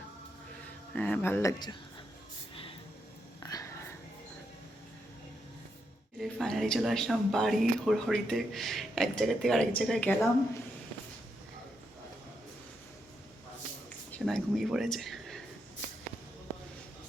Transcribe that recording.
হ্যাঁ, ভালো লাগছে। ফাইনালি চলে আসলাম বাড়ি। হুড়হুড়িতে এক জায়গা থেকে আরেক জায়গায় গেলাম। সোনাই ঘুমিয়ে পড়েছে।